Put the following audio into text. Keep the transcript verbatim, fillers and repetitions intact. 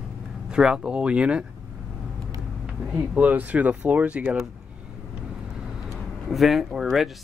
throughout the whole unit. The heat blows through the floors. You got a vent or a register.